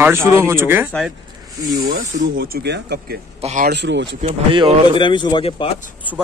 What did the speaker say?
पहाड़ शुरू हो चुके हैं, शायद नहीं हुआ, शुरू हो चुके हैं कब के पहाड़ शुरू हो चुके हैं भाई। और बज रहे हैं सुबह के 5। सुबह।